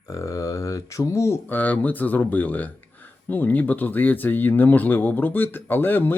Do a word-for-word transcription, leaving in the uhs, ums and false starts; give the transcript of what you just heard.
Е, Чому е, ми це зробили? Ну, нібито, здається, її неможливо обробити, але ми.